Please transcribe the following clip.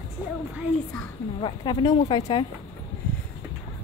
Little poser. Right, can I have a normal photo?